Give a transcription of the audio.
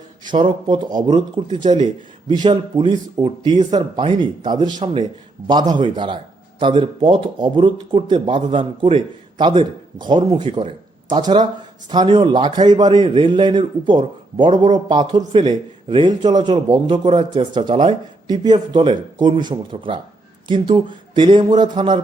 সড়ক পথ অবরোধ করতে চাইলে বিশাল পুলিশ ও টিএসআর বাহিনী তাদের সামনে বাধা হয়ে দাঁড়ায়। তাদের পথ অবরোধ করতে বাধা দান করে তাদের ঘরমুখী করে। তাছাড়া স্থানীয় লাখাইবাড়ি রেল লাইনের উপর বড় বড় পাথর ফেলে রেল চলাচল বন্ধ করার চেষ্টা চালায় টিপিএফ দলের কর্মী সমর্থকরা। কিন্তু তেলিয়ামুড়া থানার